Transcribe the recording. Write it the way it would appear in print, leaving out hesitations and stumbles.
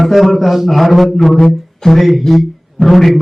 ಬರ್ತಾ ಬರ್ತಾ ಆತನ ಹಾರ್ಡ್ ವರ್ಕ್ ನೋಡಿದೆ. Today he proved it.